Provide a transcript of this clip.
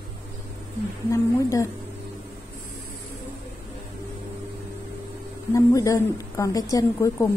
5 mũi đơn, 5 mũi đơn, còn cái chân cuối cùng.